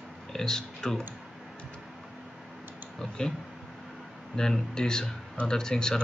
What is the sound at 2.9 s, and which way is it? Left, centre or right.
Speech, centre.